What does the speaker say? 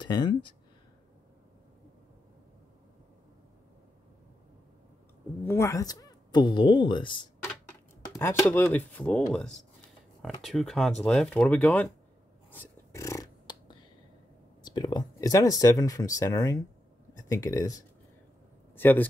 tens. Wow, that's flawless. Absolutely flawless. All right, 2 cards left. What do we got? It's a bit of a... Is that a 7 from centering? I think it is. See how this